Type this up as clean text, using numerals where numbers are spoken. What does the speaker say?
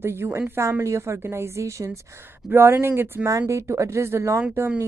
The UN family of organizations, broadening its mandate to address the long-term